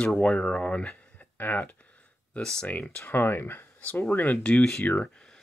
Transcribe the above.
Wire on at the same time. So what we're going to do here